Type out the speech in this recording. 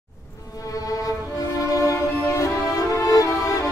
(no speech)